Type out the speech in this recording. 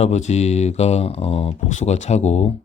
할아버지가 복수가 차고.